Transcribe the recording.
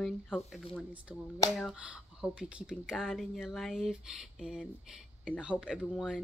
Hope everyone is doing well. I hope you're keeping God in your life, and I hope everyone